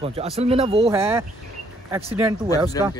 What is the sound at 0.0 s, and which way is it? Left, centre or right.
Speech, centre.